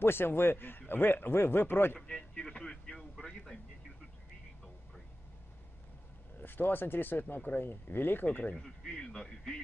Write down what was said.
Допустим, вы против. Меня интересует не Украина, меня интересует вільна Украина. Что вас интересует на Украине? Великая Украина? Меня интересует вільна.